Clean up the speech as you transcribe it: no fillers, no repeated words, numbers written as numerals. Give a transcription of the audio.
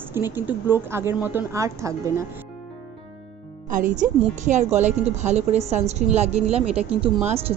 স্কিনে কিন্তু গ্লো আগের মতন আর থাকবে না। আর এই যে মুখে আর গলায় কিন্তু ভালো করে সানস্ক্রিন লাগিয়ে নিলাম, এটা কিন্তু মাস্ট।